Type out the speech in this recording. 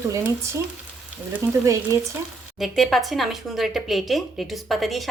তুলে নিচ্ছি, এগুলো কিন্তু হয়ে গিয়েছে। দেখতে পাচ্ছেন আমি সুন্দর একটা প্লেটে লেটুস পাতা দিয়ে।